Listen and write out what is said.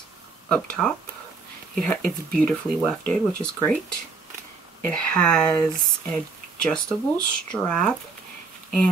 Up top, it's beautifully wefted, which is great. It has an adjustable strap.